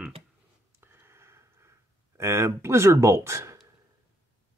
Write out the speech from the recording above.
And Blizzard Bolt.